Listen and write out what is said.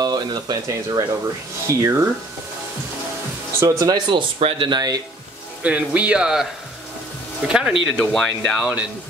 And then the plantains are right over here. So it's a nice little spread tonight. And we kind of needed to wind down and